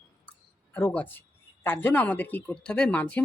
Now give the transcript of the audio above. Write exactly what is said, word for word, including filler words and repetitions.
রোগ আছে। তার জন্য আমাদের কী করতে হবে, মাঝে।